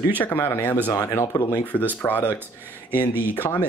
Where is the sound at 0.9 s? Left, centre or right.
Left.